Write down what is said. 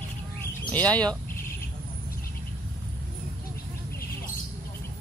Iya, ayo.